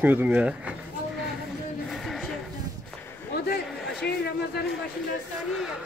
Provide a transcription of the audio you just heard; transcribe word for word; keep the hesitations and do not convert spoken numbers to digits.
Ya. Allah'ım böyle bütün şey. O da şey Ramazan'ın başında hastaneye yattı.